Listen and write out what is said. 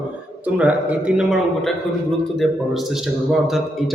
তোমরা এই 3 নম্বর অঙ্কটা খুবই গুরুত্ব দিয়ে পড়ার চেষ্টা করবো, অর্থাৎ এটা।